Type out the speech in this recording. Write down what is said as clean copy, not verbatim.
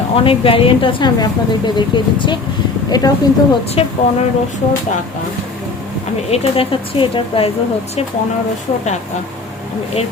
অনেক ভ্যারিয়েন্ট আছে, আমি আপনাদেরকে দেখিয়ে দিচ্ছি। এটাও কিন্তু হচ্ছে 1500 টাকা। আমি এটা দেখাচ্ছি, এটার প্রাইসও হচ্ছে 1500 টাকা। আমি এর